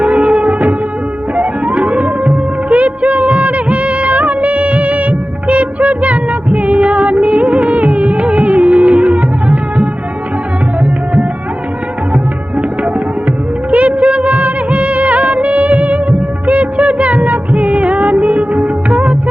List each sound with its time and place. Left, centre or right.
0.0 s music of bollywood: right
1.4 s music: right
12.1 s tabla: right
13.7 s music of bollywood: right